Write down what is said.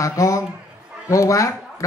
Bà con, cô bác.